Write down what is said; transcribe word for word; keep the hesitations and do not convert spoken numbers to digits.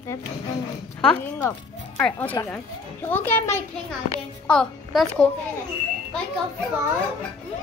Huh? All right, let's go. Look at my thing again. Oh, that's cool. Like a phone.